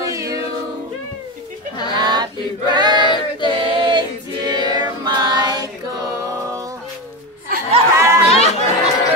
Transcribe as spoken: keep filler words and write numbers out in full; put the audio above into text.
You. Happy birthday, dear Michael. Happy